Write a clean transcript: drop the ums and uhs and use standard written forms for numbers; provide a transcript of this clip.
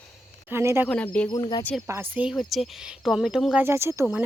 এখানে দেখো না বেগুন গাছের পাশেই হচ্ছে টমেটো গাছ আছে তো, মানে।